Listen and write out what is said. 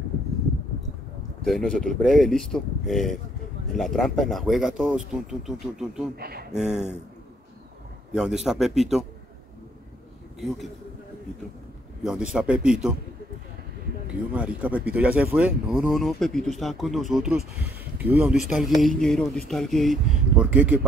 Entonces nosotros breve, listo, en la trampa, en la juega todos, tun, tun, tun, tun, tun, tun. ¿Y dónde está Pepito? ¿Qué digo? ¿Qué? Pepito. ¿Y dónde está Pepito? ¿Qué digo, marica? Pepito ya se fue. No, no, no, Pepito está con nosotros. ¿Qué digo? ¿Y dónde está el gay, ñero? ¿Dónde está el gay? ¿Por qué? ¿Qué pasa?